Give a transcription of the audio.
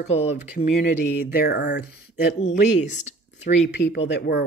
Of community, there are at least 3 people that were